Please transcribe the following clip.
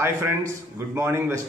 Hi friends, good morning. West.